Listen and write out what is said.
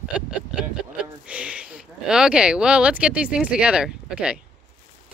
Okay, whatever. Okay, well, let's get these things together. Okay.